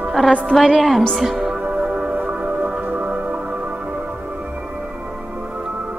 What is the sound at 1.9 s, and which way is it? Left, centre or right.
Music, right.